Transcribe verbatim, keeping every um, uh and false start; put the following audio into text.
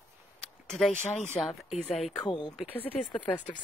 Today's Shiny Stuff is a call because it is the first of